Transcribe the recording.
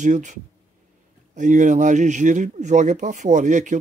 A engrenagem gira e joga para fora. E aqui eu